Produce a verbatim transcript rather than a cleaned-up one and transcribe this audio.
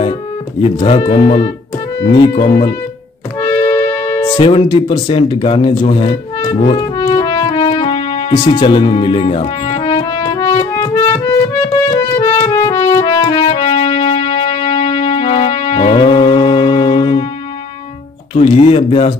ये ध कोमल, नी कोमल। Seventy percent गाने जो हैं वो इसी चलन में मिलेंगे आपको। और तो ये अभ्यास।